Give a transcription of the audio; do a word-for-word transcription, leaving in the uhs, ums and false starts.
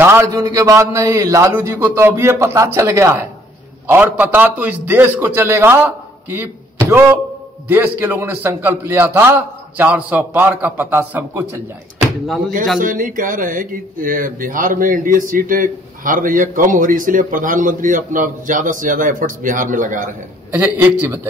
चार जून के बाद नहीं, लालू जी को तो अभी ये पता चल गया है और पता तो इस देश को चलेगा कि जो देश के लोगों ने संकल्प लिया था चार सौ पार का पता सबको चल जाएगा। लालू जी सहनी कह रहे हैं कि बिहार में एनडीए सीटें हार रही है, कम हो रही है, इसलिए प्रधानमंत्री अपना ज्यादा से ज्यादा एफर्ट्स बिहार में लगा रहे हैं। अच्छा, एक चीज बताइए।